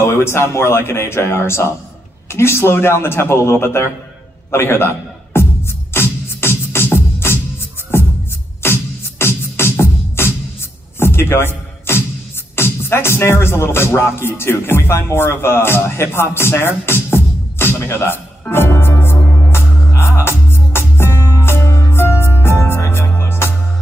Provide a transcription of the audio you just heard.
It would sound more like an AJR song. Can you slow down the tempo a little bit there? Let me hear that. Keep going. That snare is a little bit rocky too. Can we find more of a hip-hop snare? Let me hear that. Ah. All right, getting closer.